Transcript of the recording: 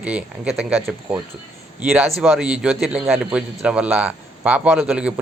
అంకితంగా చెప్పుకోవచ్చు. ఈ రాశి వారు ఈ జ్యోతిర్లింగాన్ని పూజించడం వల్ల పాపాలు తొలగి.